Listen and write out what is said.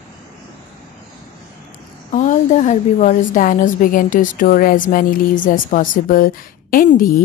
All the herbivorous dinos began to store as many leaves as possible. Indeed,